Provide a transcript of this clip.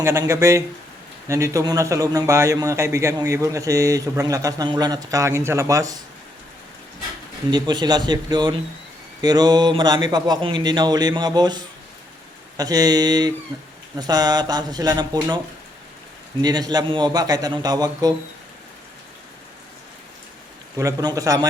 Magandang gabi. Nandito muna sa loob ng bahay yung mga kaibigan kong ibon kasi sobrang lakas ng ulan at saka hangin sa labas. Hindi po sila safe doon. Pero marami pa po akong hindi nahuli, mga boss. Kasi nasa taas na sila ng puno. Hindi na sila bumaba kahit anong tawag ko. Tulad po nung kasama.